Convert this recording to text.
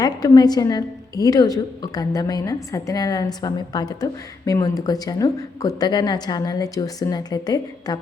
Back to my channel. ఈరోజు ఒక అందమైన సత్యనారాయణ స్వామి పాటతో మీ ముందుకు వచ్చాను. కొత్తగా నా ఛానల్ని చూస్తున్నట్లయితే.